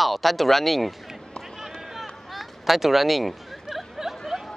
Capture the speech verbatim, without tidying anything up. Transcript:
Time to running. Time to running.